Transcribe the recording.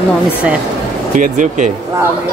Nome certo. Tu ia dizer o quê? Flávio.